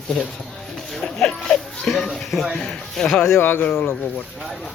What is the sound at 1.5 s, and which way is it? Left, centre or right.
A child's voice, centre.